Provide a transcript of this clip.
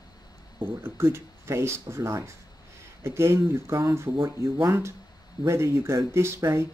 or a good phase of life. Again, you've gone for what you want, whether you go this way.